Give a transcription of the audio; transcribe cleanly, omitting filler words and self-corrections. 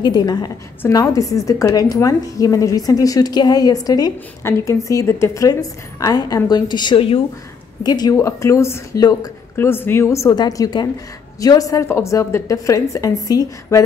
देना है। So now this is the current one. ये मैंने recently shoot किया है yesterday and you can see the difference. I am going to show you, give you a close look, close view, so that you can yourself observe the difference and see whether.